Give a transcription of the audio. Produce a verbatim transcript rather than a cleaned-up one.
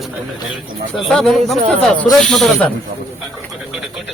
Sir ನಮಸ್ತೆ sir, Suresh ಮಾತಾಡ sir.